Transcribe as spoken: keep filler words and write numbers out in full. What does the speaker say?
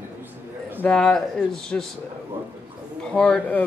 That is just part of.